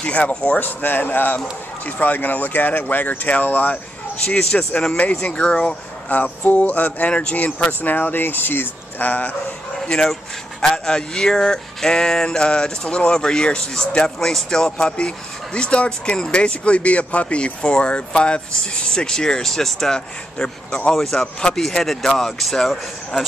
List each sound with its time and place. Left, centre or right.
0.0 s speech: left
6.1 s speech: left
9.8 s speech: centre
20.3 s speech: left
20.9 s speech: centre